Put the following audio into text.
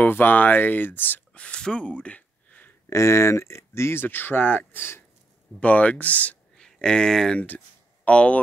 Provides food, and these attract bugs and all